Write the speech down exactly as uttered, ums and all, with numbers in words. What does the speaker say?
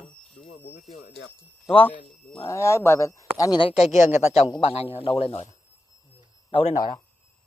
Đúng rồi, bốn cái tiêu lại đẹp. Đúng không? Đấy, bởi vậy em nhìn thấy cây kia người ta trồng cũng bằng anh đâu lên nổi. Đâu lên nổi đâu.